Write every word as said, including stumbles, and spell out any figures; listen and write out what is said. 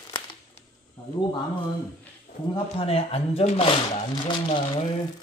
자, 요 망은 공사판의 안전망입니다. 안전망을.